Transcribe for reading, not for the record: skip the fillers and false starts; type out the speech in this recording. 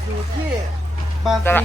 อยู่ที่บางพลี